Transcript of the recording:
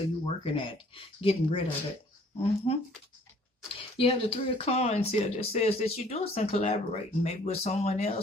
You're working at getting rid of it. You have the Three of Coins here that says that you're doing some collaborating, maybe with someone else.